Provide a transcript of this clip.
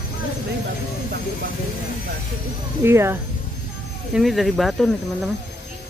Ini sebenarnya bagus nih bangku-bangkunya batu. Iya. Ini dari batu nih teman-teman.